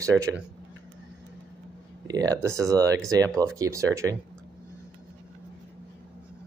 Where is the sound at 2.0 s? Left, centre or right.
Centre.